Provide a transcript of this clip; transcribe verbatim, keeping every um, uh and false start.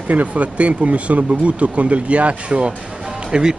Che nel frattempo mi sono bevuto con del ghiaccio e vi.